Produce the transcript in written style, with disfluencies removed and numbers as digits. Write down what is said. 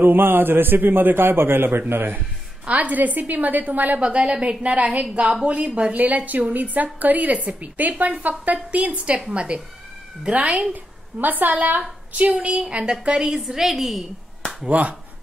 उमा, आज रेसिपीमध्ये काय बघायला भेटणार आहे? आज रेसिपीमध्ये तुम्हाला बघायला भेटणार आहे गाबोली भरलेला चिवणीचा करी रेसिपी, ते पण फक्त 3 स्टेप मध्ये. Grind, masala, चिवणी and the curry is ready. वा.